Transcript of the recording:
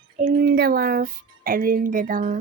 Evimde dans, evimde dans.